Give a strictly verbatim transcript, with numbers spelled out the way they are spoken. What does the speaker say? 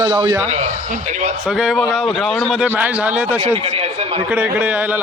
जाऊया. सगळे बघा, ग्राउंडमध्ये मॅच झाले तसेच इकडे इकडे यायला.